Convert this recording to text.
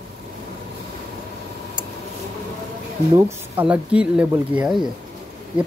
Looks अलग की level की है ये।